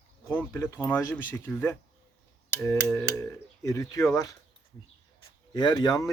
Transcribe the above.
Komple tonajlı bir şekilde eritiyorlar. Eğer yanlış